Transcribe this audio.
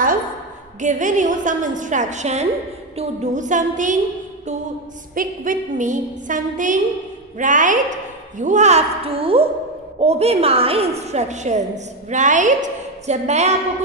Given you some instruction to do something, to speak with me something, right? You have to obey my instructions, right? जब मैं आपको